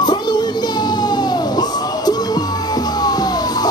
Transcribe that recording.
From the windows to the walls.